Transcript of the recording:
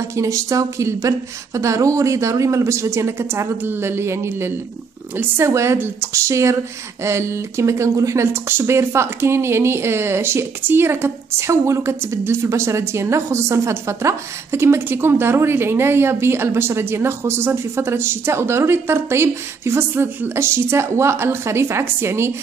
كاين الشتاء وكاين البرد، فضروري ضروري ما البشرة ديالنا كتعرض يعني للسواد، للتقشير، كما كنقولوا حنا للتقشبير. فكاينين يعني أشياء كثيرة كتحول وكتبدل في البشرة ديالنا خصوصا في هذه الفترة. فكما قلت لكم ضروري العناية بالبشره ديالنا خصوصا في فترة الشتاء، وضروري الترطيب في فصل الشتاء والخريف، عكس يعني.